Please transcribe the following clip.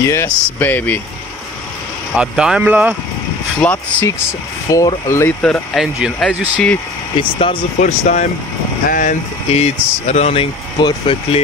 Yes, baby. A Daimler flat 6 4-liter engine. As you see, it starts the first time and it's running perfectly.